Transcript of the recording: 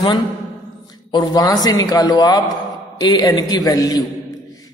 1 और वहां से निकालो आप a n की वैल्यू।